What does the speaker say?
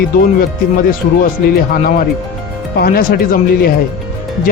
दोन व्यक्तींमध्ये सुरू असलेली हाणामारी पाहण्यासाठी जमलेली आहे.